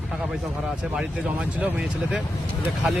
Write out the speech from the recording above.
টাকা পয়সা ভরা আছে, বাড়িতে জমা ছিল মেয়ে ছেলেতে, যে খালি।